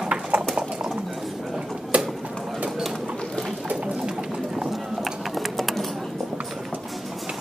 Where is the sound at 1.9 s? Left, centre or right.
Right.